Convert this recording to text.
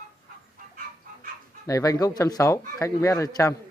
Này vành gốc 160, cách mét là 100.